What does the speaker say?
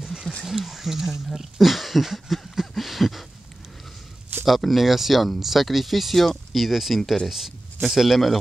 Abnegación, sacrificio y desinterés. Es el lema de los